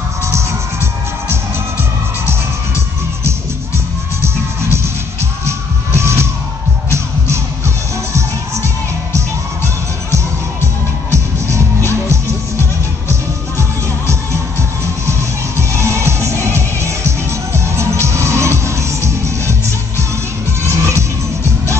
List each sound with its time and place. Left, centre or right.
5.9 s music: right
13.1 s music: right
15.8 s music: right
20.6 s crowd: right